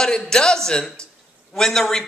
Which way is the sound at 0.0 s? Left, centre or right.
Centre.